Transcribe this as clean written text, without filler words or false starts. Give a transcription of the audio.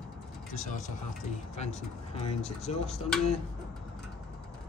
Just also have the Vance Hines exhaust on there.